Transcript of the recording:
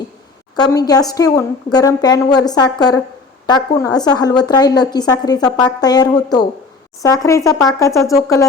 कमी गॅस ठेवून गरम पॅनवर साखर टाकून असं हलवत राहिलं की साखरेचा पाक तयार होतो. साखरेचा पाकाचा जो कलर.